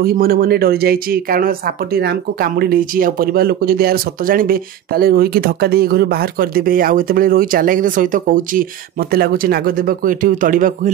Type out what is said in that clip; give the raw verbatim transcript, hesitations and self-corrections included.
ରୋହି ମନେ ମନେ ଡରିଯାଇଛି, କାରଣ ସାପଟି ରାମକୁ କାମୁଡ଼ି ନେଇଛି। ଆଉ ପରିବାର ଲୋକ ଯଦି ଏହାର ସତ ଜାଣିବେ, ତାହେଲେ ରୋହିକି ଧକ୍କା ଦେଇ ଘରୁ ବାହାର କରିଦେବେ। ଆଉ ଏତେବେଳେ ରୋହି ଚାଲାକିର ସହିତ କହୁଛି, ମୋତେ ଲାଗୁଛି ନାଗଦେବାକୁ ଏଠି ତଡ଼ିବାକୁ।